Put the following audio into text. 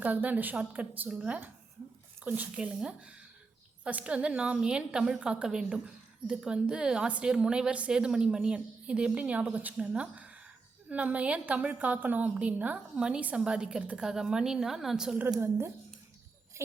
அதுக்காக தான் இந்த ஷார்ட்கட் சொல்கிறேன், கொஞ்சம் கேளுங்க. ஃபஸ்ட்டு வந்து நாம் ஏன் தமிழ் காக்க வேண்டும்? இதுக்கு வந்து ஆசிரியர் முனைவர் சேதுமணி மணியன். இது எப்படி ஞாபகம் வச்சுக்கணுன்னா, நம்ம ஏன் தமிழ் காக்கணும் அப்படின்னா மணி சம்பாதிக்கிறதுக்காக. மணினா நான் சொல்கிறது வந்து